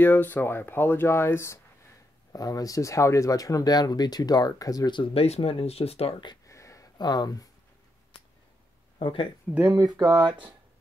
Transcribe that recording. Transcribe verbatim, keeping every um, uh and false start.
So I apologize. Um, it's just how it is. If I turn them down, it'll be too dark because it's a basement and it's just dark. Um, okay, then we've got.